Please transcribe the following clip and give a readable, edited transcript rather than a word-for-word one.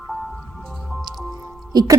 ఇక్కడ.